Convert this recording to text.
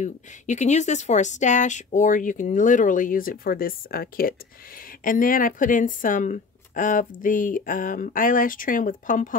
You can use this for a stash, or you can literally use it for this kit. And then I put in some of the eyelash trim with Pom.